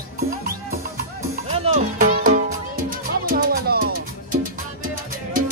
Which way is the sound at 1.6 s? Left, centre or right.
Centre.